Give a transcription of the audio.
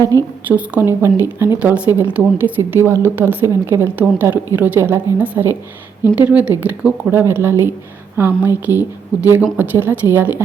పని చూసుకొనివ్వండి అని తులసి వెళ్తూ ఉంటే సిద్ధి వాళ్ళు తులసి వెనకే వెళ్తూ ఉంటారు. ఈరోజు ఎలాగైనా సరే ఇంటర్వ్యూ దగ్గరకు కూడా వెళ్ళాలి, ఆ అమ్మాయికి ఉద్యోగం వచ్చేలా చేయాలి.